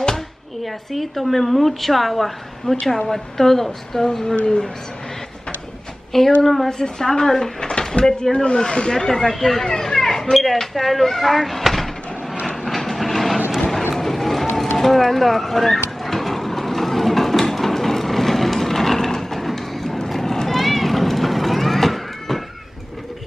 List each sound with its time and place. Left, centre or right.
0.9 s a woman's voice: centre
2.9 s a woman's voice: centre
6.1 s a woman's voice: centre
6.7 s a woman's voice: centre
8.2 s speech: left
9.0 s a woman's voice: centre
9.7 s a sound: centre
10.3 s speech: centre
12.6 s train: centre
13.9 s run: centre
14.8 s a sound: centre
20.1 s run: centre
20.4 s a sound: centre